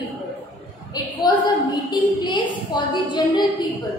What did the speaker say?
It was a meeting place for the general people.